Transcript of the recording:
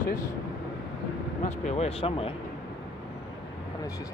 There must be a way somewhere. This is.